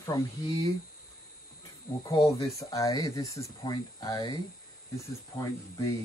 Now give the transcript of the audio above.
From here, we'll call this A, this is point A, this is point B.